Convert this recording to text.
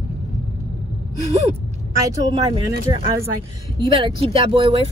I told my manager, I was like, you better keep that boy away from